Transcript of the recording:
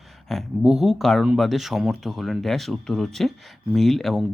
হ্যাঁ, বহু কারণবাদের সমর্থক হলেন ড্যাশ। উত্তর হচ্ছে মিল এবং।